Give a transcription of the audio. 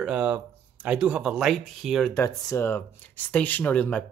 I do have a light here that's stationary on my